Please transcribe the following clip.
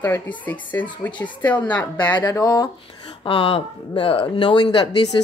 36 cents, which is still not bad at all. Knowing that this is